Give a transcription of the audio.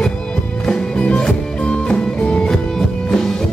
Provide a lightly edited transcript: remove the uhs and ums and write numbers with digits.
(no speech)